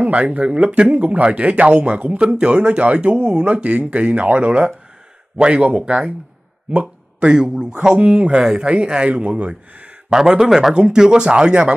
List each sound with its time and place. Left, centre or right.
0.0 s a man's voice: right